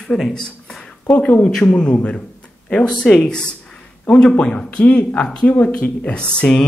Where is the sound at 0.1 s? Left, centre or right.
Centre.